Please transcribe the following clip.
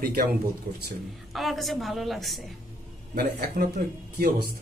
আপনি কেমন বোধ করছেন? আমার কাছে ভালো লাগছে। মানে এখন আপনার কি অবস্থা?